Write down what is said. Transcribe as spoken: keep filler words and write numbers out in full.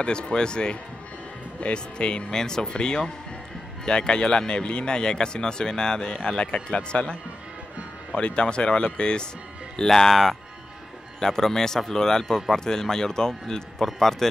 Después de este inmenso frío, ya cayó la neblina, ya casi no se ve nada de Alacatlatzala. Ahorita vamos a grabar lo que es la, la promesa floral por parte del mayordomo, por parte del